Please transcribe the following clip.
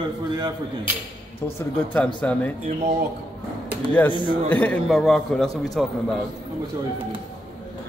For the Africans. Toast to the good time, Sammy. In Morocco. Yes, in Morocco. That's what we're talking about. How much are you for this?